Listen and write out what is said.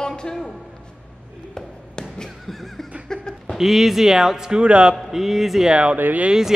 Too. Easy out, scoot up, easy out, easy.